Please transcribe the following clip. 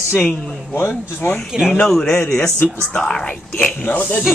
One? Just one? You know who that is. That's superstar right there. No, that.